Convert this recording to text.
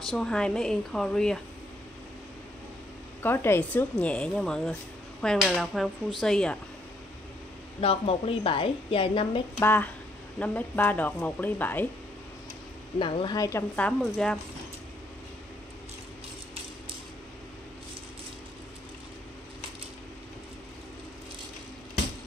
Số 2 Made in Korea. Có trầy xước nhẹ nha mọi người. Khoan này là khoan Fuji ạ. Đọt 1 ly 7, dài 5m3, 5m3 đọt 1 ly 7. Nặng là 280g.